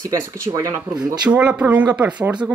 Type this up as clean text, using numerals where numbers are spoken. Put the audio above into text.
Sì, penso che ci voglia una prolunga. Ci vuole la prolunga per forza.